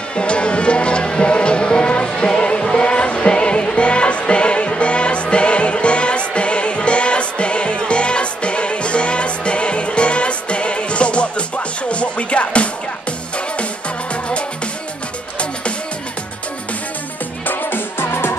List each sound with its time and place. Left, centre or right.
0.1 s music: left
17.5 s music: left